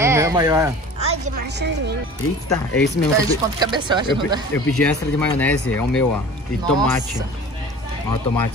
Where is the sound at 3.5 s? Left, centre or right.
Centre.